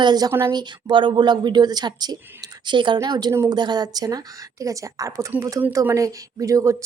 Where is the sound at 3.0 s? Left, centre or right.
Right.